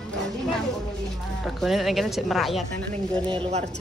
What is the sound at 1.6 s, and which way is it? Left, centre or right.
A woman's voice, centre.